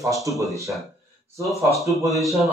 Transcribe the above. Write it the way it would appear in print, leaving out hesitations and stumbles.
First position. So first position.